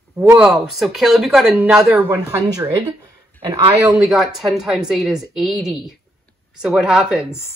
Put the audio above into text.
Whoa, so Caleb, you got another 100, and I only got 10 times 8 is 80. So what happens?